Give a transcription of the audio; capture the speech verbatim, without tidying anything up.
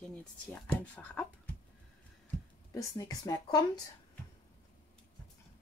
Den jetzt hier einfach ab, bis nichts mehr kommt.